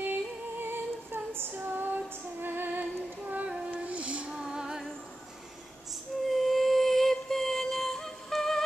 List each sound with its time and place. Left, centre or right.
0.0 s female singing: right
2.4 s music: right
3.3 s female singing: right
4.4 s music: centre
6.3 s music: centre